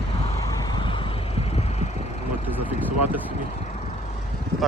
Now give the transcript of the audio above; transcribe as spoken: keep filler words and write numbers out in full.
Можете зафіксувати собі.